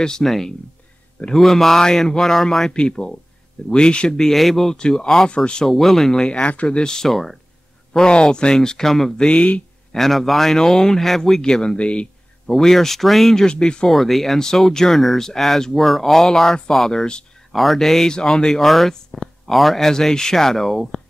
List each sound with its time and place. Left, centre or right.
0.0 s speech: centre
4.2 s speech: centre
4.7 s speech: centre
5.7 s speech: centre
6.2 s speech: left; by 9.3 s centre
9.3 s speech: left
9.9 s speech: centre; by 12.1 s left
12.4 s speech: centre
13.5 s speech: centre
13.8 s speech: centre
17.5 s speech: centre